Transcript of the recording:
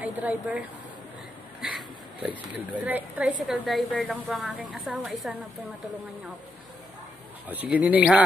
Ay driver. Tricycle driver. Tricycle driver lang po ang aking asawa. Isa na po matulungan niyo ako. O, sige, Nining, ha.